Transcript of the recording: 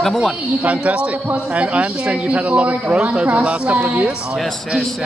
Number one. Fantastic. And I understand you've had a lot of growth over the last couple of years. Yes.